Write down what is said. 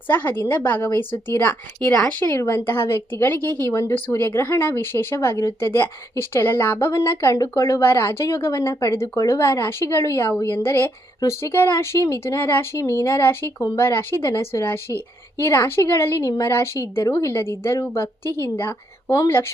ಉತ್ಸಾಹದಿಂದ ಭಾಗವಹಿಸುತ್ತೀರಾ. ಈ ರಾಶಿಯಲ್ಲಿರುವಂತಹ ವ್ಯಕ್ತಿಗಳಿಗೆ ಈ ಒಂದು ಸೂರ್ಯಗ್ರಹಣ ವಿಶೇಷವಾಗಿರುತ್ತದೆ. ಇಷ್ಟೆಲ್ಲ ಲಾಭವನ್ನು ಕಂಡುಕೊಳ್ಳುವ, ರಾಜಯೋಗವನ್ನು ಪಡೆದುಕೊಳ್ಳುವ ರಾಶಿಗಳು ಯಾವುವು ಎಂದರೆ ವೃಶ್ಚಿಕ ರಾಶಿ, ಮಿಥುನ ರಾಶಿ, ಮೀನ ರಾಶಿ, ಕುಂಭ ರಾಶಿ, ಧನಸ್ಸು ರಾಶಿ. ಈ ರಾಶಿಗಳಲ್ಲಿ ನಿಮ್ಮ ರಾಶಿ ಇದ್ದರೂ ಇಲ್ಲದಿದ್ದರೂ ಭಕ್ತಿಯಿಂದ ಓಂ ಲಕ್ಷ್ಮೀ.